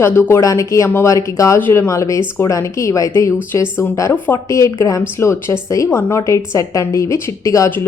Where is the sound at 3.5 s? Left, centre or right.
Left.